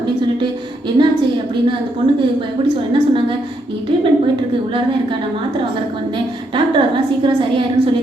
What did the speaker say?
அப்படின்னு சொல்லிட்டு என்னாச்சு அப்படின்னு அந்த பொண்ணுக்கு இப்போ எப்படி என்ன சொன்னாங்க, நீங்கள் ட்ரீட்மெண்ட் போயிட்டுருக்கு, உள்ளார தான் இருக்கா, நான் மாத்திரை வாங்குறதுக்கு வந்தேன், டாக்டர் அதெல்லாம் சீக்கிரம் சரியாயிருன்னு சொல்லி.